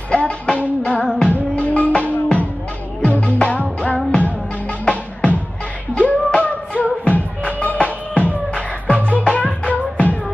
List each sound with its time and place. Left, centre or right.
0.1 s music: left